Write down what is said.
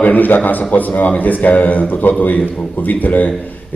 Nu știu dacă am să pot să-mi amintesc chiar cu totul cu cuvintele.